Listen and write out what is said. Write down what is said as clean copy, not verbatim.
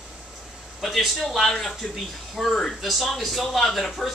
But they're still loud enough to be heard. The song is so loud that a person